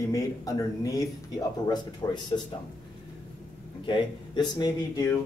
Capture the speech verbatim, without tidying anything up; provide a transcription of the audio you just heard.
Made underneath the upper respiratory system. Okay, this may be due